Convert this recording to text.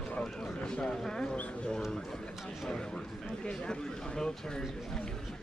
Military.